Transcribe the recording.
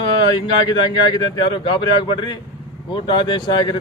ಹಿಂಗಾಗಿದೆ ಹಂಗಾಗಿದೆ ಅಂತ ಯಾರು ಗಾಬರಿ ಆಗ್ಬೇಡ್ರಿ. ಕೋರ್ಟ್ ಆದೇಶ ಆಗಿರುತ್ತೆ.